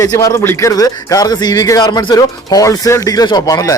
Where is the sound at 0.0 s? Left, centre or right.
Centre.